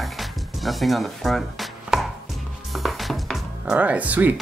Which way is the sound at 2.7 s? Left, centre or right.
Centre.